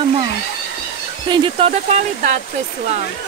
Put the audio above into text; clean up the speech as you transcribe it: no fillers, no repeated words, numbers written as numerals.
Mão. Tem de toda qualidade, pessoal.